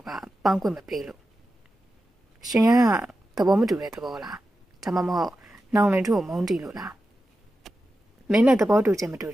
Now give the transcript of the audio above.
ကပေါင်းခွင့်မပေးလို့။ရှင်ကသဘောမတူတဲ့သဘောလား၊ဒါမှမဟုတ်နောင်လင်တို့ကိုမုန်းတီလို့လား။မင်းနဲ့သဘောတူခြင်းမတူ